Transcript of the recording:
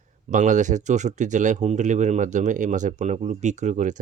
বাংলাদেশের 64 জেলায় হোম ডেলিভারির মাধ্যমে এই মাছের পোনাগুলো বিক্রয় করে থাকি।